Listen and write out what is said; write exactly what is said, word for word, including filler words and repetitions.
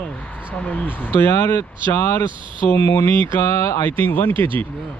तो यार चार सोमोनी का I think one K G.